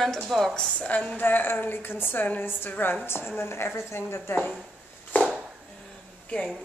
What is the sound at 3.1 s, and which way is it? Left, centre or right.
A woman's voice, left.